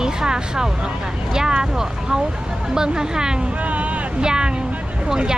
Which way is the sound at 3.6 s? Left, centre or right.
Right.